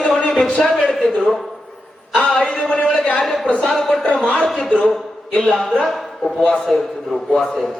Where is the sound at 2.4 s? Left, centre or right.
Left.